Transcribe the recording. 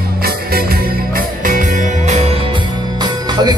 Okay.